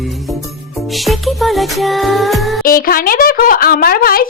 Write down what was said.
সে কি বলা যায়? এখানে দেখো আমার ভাই।